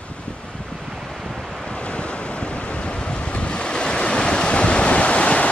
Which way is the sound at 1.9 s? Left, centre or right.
Left.